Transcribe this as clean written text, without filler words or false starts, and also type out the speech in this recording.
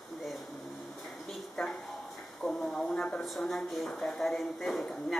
de vista como a una persona que está carente de caminar.